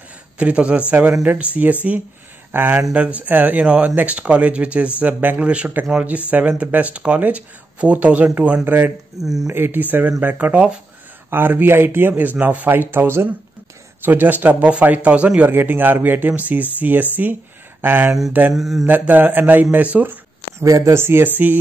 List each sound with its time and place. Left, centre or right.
0.4 s speech: centre
9.2 s mantra: centre
9.5 s speech: right
11.2 s speech: right
18.5 s mantra: centre
18.9 s speech: right
20.6 s speech: right
20.9 s speech: right